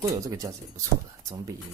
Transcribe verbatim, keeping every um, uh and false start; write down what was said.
过有这个架子也不错的，总比。